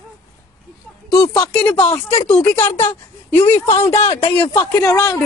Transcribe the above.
توں fucking bastard, توں کی کردا؟ You we found out that you're fucking around.